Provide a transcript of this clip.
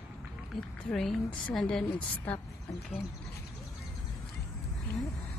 It rains and then it stopped again.